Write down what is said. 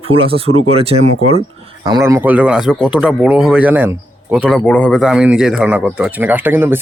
ফুল আসা শুরু করেছে মকল। আমড়ার মকল যখন আসবে কতটা বড় হবে জানেন? কতটা বড় হবে তা আমি নিজেই ধারণা করতে পারছি না। গাছটা কিন্তু বেশি।